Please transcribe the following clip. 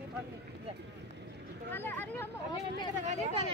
अरे हम।